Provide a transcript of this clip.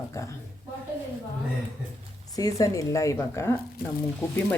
Season ಇಲ್ಲ ಇವಾಗ. ನಮ್ಮ ಗುಬ್ಬಿ.